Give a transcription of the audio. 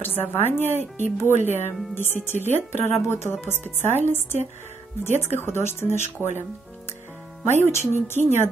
Образования и более 10 лет проработала по специальности в детской художественной школе. Мои ученики.